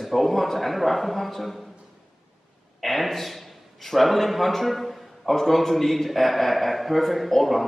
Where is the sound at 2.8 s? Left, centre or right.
Centre.